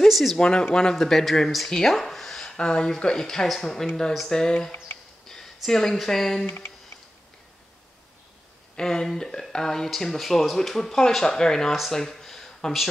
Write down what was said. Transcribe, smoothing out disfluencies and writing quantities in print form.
This is one of the bedrooms here. You've got your casement windows there, ceiling fan, and your timber floors, which would polish up very nicely, I'm sure.